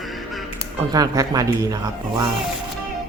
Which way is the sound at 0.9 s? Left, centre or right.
Centre.